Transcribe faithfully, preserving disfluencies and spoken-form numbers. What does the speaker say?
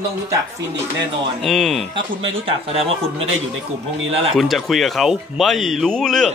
ต้องรู้จักฟินิกแน่นอน อืม ถ้าคุณไม่รู้จักแสดงว่าคุณไม่ได้อยู่ในกลุ่มพวกนี้แล้วแหละ คุณจะคุยกับเขาไม่รู้เรื่อง